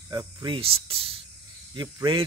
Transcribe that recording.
A priest. He prayed.